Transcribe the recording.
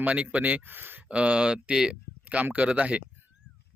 प्रामाणिकपणे ते काम करत आहे.